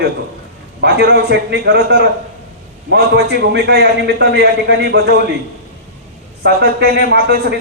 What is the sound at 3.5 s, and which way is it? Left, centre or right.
A man's voice, right.